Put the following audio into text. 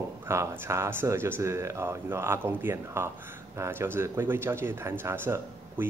哈，茶社就是你说阿公店哈，那就是龟龟交界谈茶社，龟。